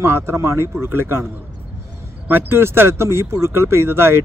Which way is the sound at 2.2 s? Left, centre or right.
Right.